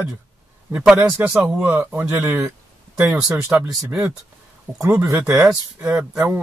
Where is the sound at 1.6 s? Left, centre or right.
Right.